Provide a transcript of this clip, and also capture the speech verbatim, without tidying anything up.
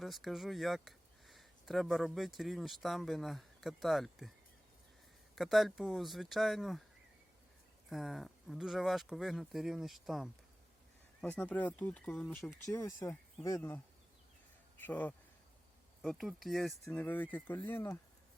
Розкажу, як треба робити рівні штамби на катальпі. Катальпу звичайну е, дуже важко вигнути рівний штамб. Ось, наприклад, тут, коли ми ще вчилися, видно, що отут є невелике коліно.